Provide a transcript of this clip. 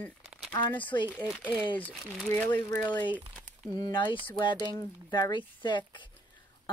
Honestly, it is really, really nice webbing, very thick.